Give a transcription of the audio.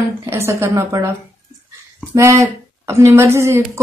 ऐसा करना पड़ा। मैं अपनी मर्जी से।